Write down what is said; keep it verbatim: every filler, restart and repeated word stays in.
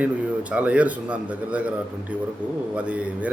నేను చాలా ఇయర్స్ ఉన్నాను, దగ్గర దగ్గర ట్వంటీ వరకు. అది వేరే.